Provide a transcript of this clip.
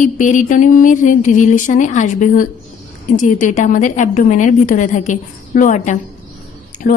পেরিটোনিয়ামের রিলেশনে আসবে, যেহেতু এটা আমাদের অ্যাবডোমেনের ভিতরে থাকে লোয়ারটা।